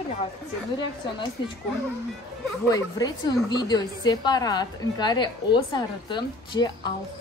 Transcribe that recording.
Reacție, nu reacționați nicicum. Voi vreți un video separat în care o să arătăm ce au.